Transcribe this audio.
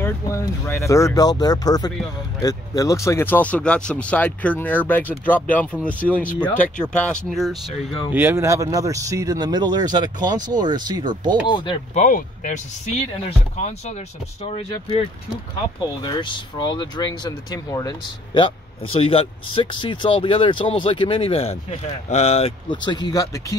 Third one's right up here. Third belt there, perfect. Three of them right there. It looks like it's also got some side curtain airbags that drop down from the ceiling to protect your passengers. There you go. You even have another seat in the middle there. Is that a console or a seat or both? Oh, they're both. There's a seat and there's a console. There's some storage up here. Two cup holders for all the drinks and the Tim Hortons. Yep. And so you got six seats all together. It's almost like a minivan. Looks like you got the key.